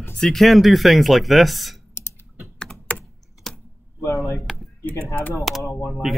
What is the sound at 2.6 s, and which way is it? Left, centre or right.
Typing, left.